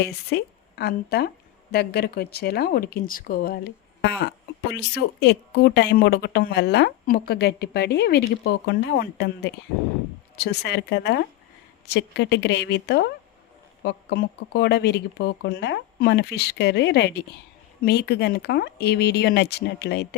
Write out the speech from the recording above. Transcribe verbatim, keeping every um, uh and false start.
వేసి అంతా దగ్గరకు వచ్చేలా ఉడికించుకోవాలి. పులుసు ఎక్కువ టైం ఉడకటం వల్ల ముక్క గట్టిపడి విరిగిపోకుండా ఉంటుంది. చూసారు కదా, చిక్కటి గ్రేవీతో ఒక్క ముక్క కూడా విరిగిపోకుండా మన fish curry ready. మీకు కనుక ఈ వీడియో నచ్చినట్లయితే.